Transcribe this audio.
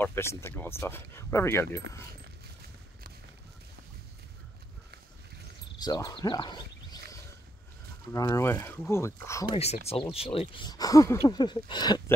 Or fishing, thinking about stuff. Whatever you gotta do. So, yeah. We're on our way. Holy Christ, it's a little chilly. It's